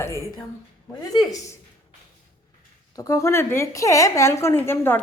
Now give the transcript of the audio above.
লাগিয়ে দিতাম, বুঝেছিস? তোকে ওখানে রেখে ব্যালকনিতে আমি।